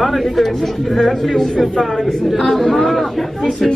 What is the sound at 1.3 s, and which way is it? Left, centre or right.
A man's voice, centre.